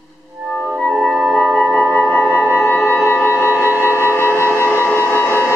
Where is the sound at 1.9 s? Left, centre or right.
Left.